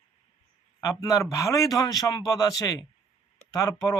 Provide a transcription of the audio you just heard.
আপনার ভালোই ধন সম্পদ আছে, তারপরও।